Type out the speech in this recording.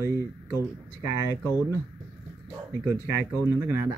កូនឆ្កែកូនណា ហើយកូនឆ្កែកូនហ្នឹងទៅកណាដាក់។